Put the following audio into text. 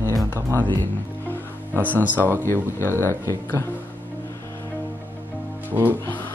ඒව තමයි තියෙන්නේ. ලස්සන සව කියුබිකල් එකක් එක්ක. ෆුල්.